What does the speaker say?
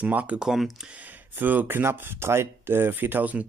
Den Markt gekommen. Für knapp 4.000.